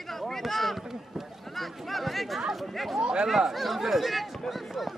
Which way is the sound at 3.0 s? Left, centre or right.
Right.